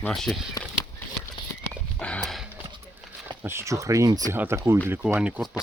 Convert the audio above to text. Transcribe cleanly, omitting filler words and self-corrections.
Наші чухраїнці атакують лікувальний корпус.